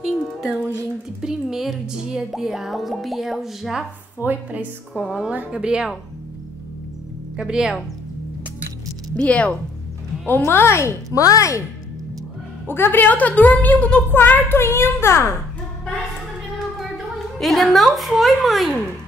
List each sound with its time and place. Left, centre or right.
0.0 s music: centre
1.2 s speech: centre
4.2 s a woman's voice: right
4.9 s speech: centre
7.3 s speech: centre
9.1 s a woman's voice: centre
10.2 s a child's voice: left
11.1 s speech: left
12.6 s a woman's voice: left
14.1 s a child's voice: left
16.7 s a woman's voice: centre